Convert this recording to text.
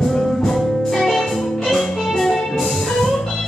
(no speech)